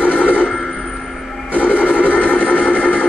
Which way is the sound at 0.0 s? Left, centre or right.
Left.